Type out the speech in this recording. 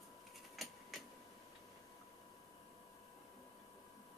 (no speech)